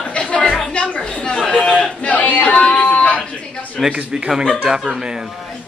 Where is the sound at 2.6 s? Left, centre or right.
Centre.